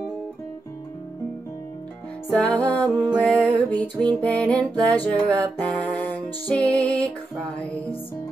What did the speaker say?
Somewhere between pain and pleasure, a banshee cries.